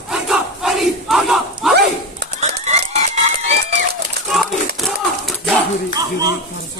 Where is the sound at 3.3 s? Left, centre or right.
Right.